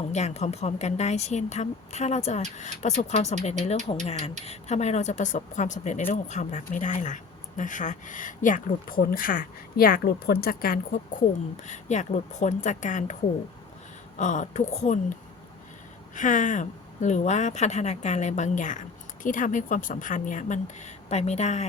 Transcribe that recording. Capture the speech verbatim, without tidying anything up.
อย่างพร้อม ๆ กันได้ เช่น ถ้าถ้าเราจะประสบความสำเร็จในเรื่องของงานทำไมเราจะประสบความสำเร็จในเรื่องของความรักไม่ได้ล่ะนะคะ อยากหลุดพ้นค่ะ อยากหลุดพ้นจากการควบคุม อยากหลุดพ้นจากการถูก ทุกคน ห้าม หรือว่าพันธนาการอะไรบางอย่าง ที่ทำให้ความสัมพันธ์เนี้ยมันไปไม่ได้